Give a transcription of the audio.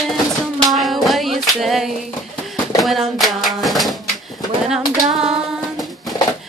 Tomorrow, what do you say? When I'm gone, when I'm gone.